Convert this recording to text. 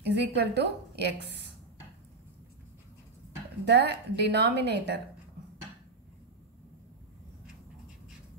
Is equal to x. The denominator.